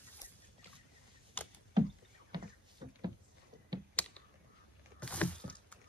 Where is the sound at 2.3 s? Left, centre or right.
Centre.